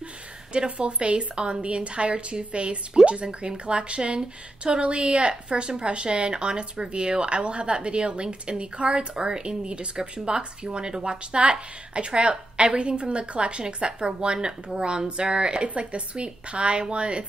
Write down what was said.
Did a full face on the entire Too Faced Peaches and Cream collection. Totally first impression, honest review. I will have that video linked in the cards or in the description box if you wanted to watch that. I try out everything from the collection except for one bronzer. It's like the Sweet Pie one. It's